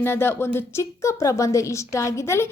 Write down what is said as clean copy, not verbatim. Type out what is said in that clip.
ಒಂದು ಚಿಕ್ಕ ಪ್ರಬಂಧ ಇಷ್ಟ ಆಗಿದ್ದಲ್ಲಿ.